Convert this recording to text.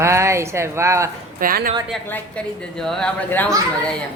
ભાઈ સાહેબ, વાહ વાહ. ભાઈ, આના માટે એક લાઈક કરી દેજો. હવે આપણે ગ્રાઉન્ડમાં જઈએ.